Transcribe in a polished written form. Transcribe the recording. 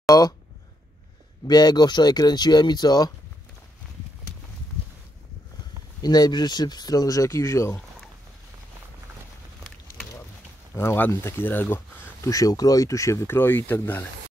O! Białego wczoraj kręciłem i co? I najbrzydszy pstrąg rzeki wziął. No ładny taki drago. Tu się ukroi, tu się wykroi i tak dalej.